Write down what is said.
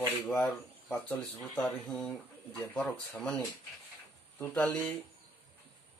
Poribar 45 voter hin je borok samani totally.